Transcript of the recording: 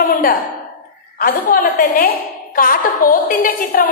ചിത്രമുണ്ട്. അതുപോലെ തന്നെ കാട്ടുപോത്തിന്റെ ചിത്രം.